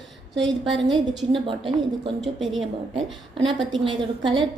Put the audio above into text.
So இது பாருங்கள், இது சின்ன பாட்டில், இது கொஞ்சம் பெரிய பாட்டில். ஆனால் பார்த்தீங்களா இதோட கலர்.